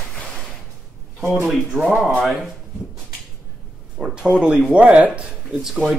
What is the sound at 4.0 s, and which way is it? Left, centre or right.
Speech, centre.